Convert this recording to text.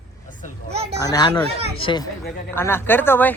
અને આનો છે, આના કરતો ભાઈ.